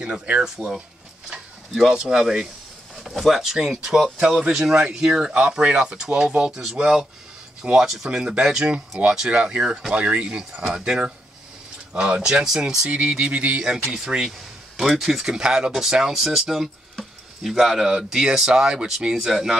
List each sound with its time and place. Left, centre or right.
0.0 s speech: right
1.3 s a sound: centre
2.0 s speech: centre; by 6.5 s right
6.5 s speech: centre
9.3 s speech: right
9.6 s speech: centre
9.9 s speech: right
13.9 s speech: centre